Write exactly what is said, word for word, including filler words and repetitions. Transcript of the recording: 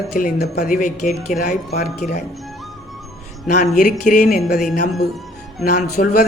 இந்த பதிவை கேட்கிறாய், பார்க்கிறாய். நான் இருக்கிறேன் என்பதை நம்பு. நான் சொல்வதை.